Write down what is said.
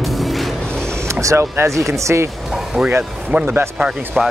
So as you can see, we got one of the best parking spots.